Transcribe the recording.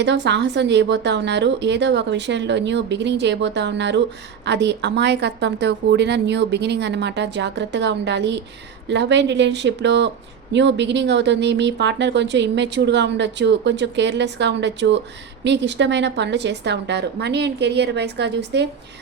ఏదో సాహసం చేయబోతా ఉన్నారు. ఏదో ఒక విషయంలో న్యూ బిగినింగ్ చేయబోతా ఉన్నారు. అది అమాయకత్వంతో కూడిన న్యూ బిగినింగ్ అనమాట. జాగ్రత్తగా ఉండాలి. లవ్ అండ్ రిలేషన్షిప్లో న్యూ బిగినింగ్ అవుతుంది. మీ పార్ట్నర్ కొంచెం ఇమ్మెచ్యూర్డ్గా ఉండొచ్చు, కొంచెం కేర్లెస్గా ఉండొచ్చు, మీకు ఇష్టమైన పనులు చేస్తూ ఉంటారు. Money and career వైజ్గా చూస్తే